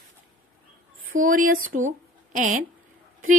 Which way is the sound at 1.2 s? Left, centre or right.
Right.